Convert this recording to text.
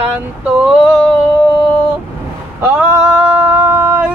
Santo. Ay.